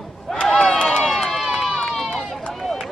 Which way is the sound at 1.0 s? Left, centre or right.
Centre.